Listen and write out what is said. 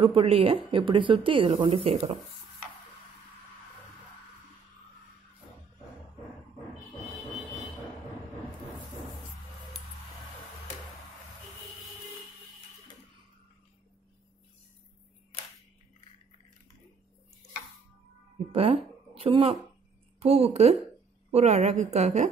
ஒரு புள்ளியை இப்படி சுற்றி இதில் கொண்டு சேர்க்குறோம். இப்போ சும்மா பூவுக்கு ஒரு அழகுக்காக.